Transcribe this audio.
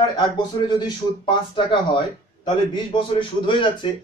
এক বছরে যদি সুদ 5 টাকা হয় তাহলে 20 বছরের সুদ হয়ে যাচ্ছে।